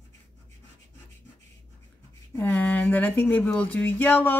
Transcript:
And then I think maybe we'll do yellow.